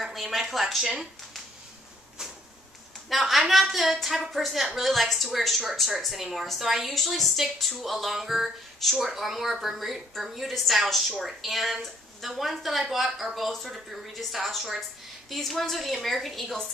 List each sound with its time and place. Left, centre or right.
0.0 s speech: centre
3.1 s a woman's voice: centre